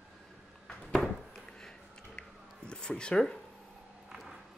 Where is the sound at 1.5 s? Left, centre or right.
Centre.